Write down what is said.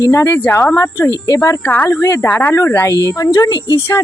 ডিনারে যাওয়া মাত্রই এবার কাল হয়ে দাঁড়ালো রায়ের। অঞ্জন ঈশা।